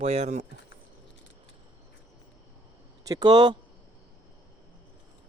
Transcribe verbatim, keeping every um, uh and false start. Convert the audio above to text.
പോയായിരുന്നു. Chikku.